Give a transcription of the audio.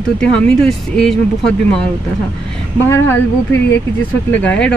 तो तिहामी तो इस एज में बहुत बीमार होता था। बहरहाल वो फिर ये कि जिस वक्त लगाया।